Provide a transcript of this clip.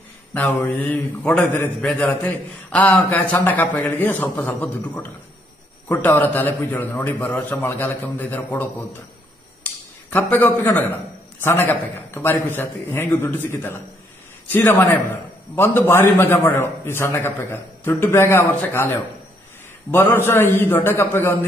ನಾವು ಈ ಕೊಡೋದ್ರೆ ಬೇಜಾರತ್ತೆ. ಆ ಸಣ್ಣ ಕಪ್ಪೆಗಳಿಗೆ ಸ್ವಲ್ಪ ಸ್ವಲ್ಪ ದುಡ್ಡು ಕೊಟ್ಟರು. ಕೊಟ್ಟು ಅವರ ತಲೆ ಪೂಜೆ ಹೇಳೋದು, ನೋಡಿ ಬರೋ ವರ್ಷ ಮಳೆಗಾಲಕ್ಕೆ ಮುಂದೆ ಇದರ ಕೊಡೋಕು ಅಂತ. ಕಪ್ಪೆಗೆ ಒಪ್ಪಿಕೊಂಡೋಗೋಣ, ಸಣ್ಣ ಕಪ್ಪೆಗೆ ಭಾರಿ ಖುಷಿ ಆಯ್ತು, ಹೆಂಗು ದುಡ್ಡು ಸಿಕ್ಕಿತಲ್ಲ. ಸೀದಾ ಮನೆ ಬಂದು ಭಾರಿ ಮಜಾ ಮಾಡೋಳು ಈ ಸಣ್ಣ ಕಪ್ಪೆಗೆ. ದುಡ್ಡು ಬೇಗ ಆ ವರ್ಷ ಖಾಲಿ. ಬರೋ ವರ್ಷ ಈ ದೊಡ್ಡ ಕಪ್ಪೆಗೆ ಒಂದು.